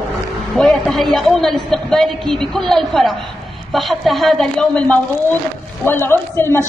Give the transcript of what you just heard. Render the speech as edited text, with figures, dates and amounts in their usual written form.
ويتهيئون لاستقبالك بكل الفرح، فحتى هذا اليوم الموعود والعرس المشهود.